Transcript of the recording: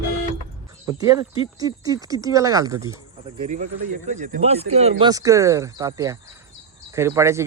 मग ती आता तीच तीच तीच किती वेळा घालतो ती. आता गरीबाकडे एकच आहे. बस कर, बस कर तात्या, खरीपाड्याची.